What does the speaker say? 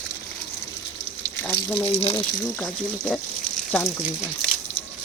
একদম এইভাবে শুধু গাছগুলোকে চান করিয়ে দেন।